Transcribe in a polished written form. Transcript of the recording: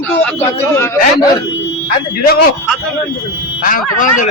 হ্যাঁ? জুড়ে কও।